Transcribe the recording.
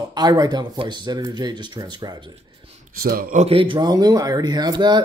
I write down the prices. Editor J just transcribes it. So, okay, Dralnu, I already have that.